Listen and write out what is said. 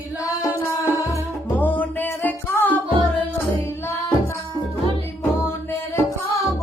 না। মনের খবর লইলা না, তুমি মনের খবর।